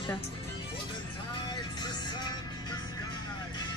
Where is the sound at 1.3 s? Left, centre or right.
Centre.